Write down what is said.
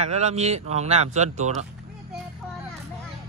แล้วเรามีห้องน้ำส่วนตัวเนาะ มีแต่ท่อน้ำไม่ไอ้